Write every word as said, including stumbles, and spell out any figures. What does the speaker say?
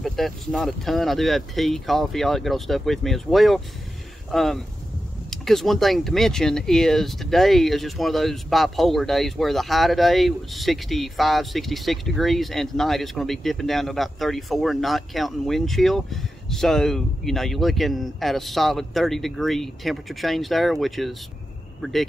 But that's not a ton. I do have tea, coffee, all that good old stuff with me as well. Um, because one thing to mention is today is just one of those bipolar days where the high today was sixty-five, sixty-six degrees, and tonight it's gonna be dipping down to about thirty-four, not counting wind chill. So, you know, you're looking at a solid thirty degree temperature change there, which is ridiculous.